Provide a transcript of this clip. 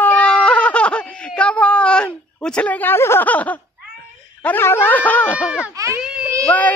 Come on, उछलेगा। अरे।